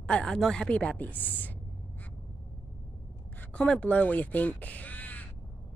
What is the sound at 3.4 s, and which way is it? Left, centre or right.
Speech, centre.